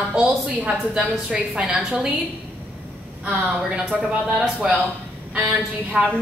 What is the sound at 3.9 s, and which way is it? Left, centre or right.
Speech, right.